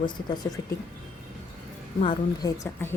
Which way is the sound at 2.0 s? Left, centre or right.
Centre.